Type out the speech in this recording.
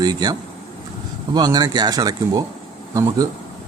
ഉപയോഗിക്കാം. അപ്പോൾ അങ്ങനെ ക്യാഷ് അടയ്ക്കുമ്പോൾ നമുക്ക്